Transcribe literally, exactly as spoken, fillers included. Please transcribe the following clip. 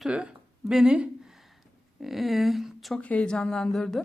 Beni e, çok heyecanlandırdı.